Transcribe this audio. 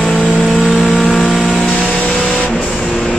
(no speech)